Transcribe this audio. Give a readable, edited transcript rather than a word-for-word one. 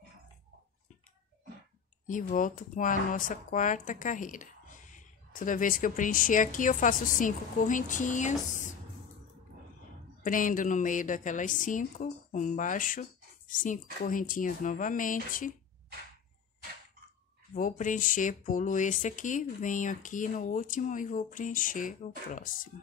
E volto com a nossa quarta carreira. Toda vez que eu preencher aqui, eu faço 5 correntinhas. Prendo no meio daquelas 5, um baixo, 5 correntinhas novamente. Vou preencher, pulo esse aqui, venho aqui no último e vou preencher o próximo.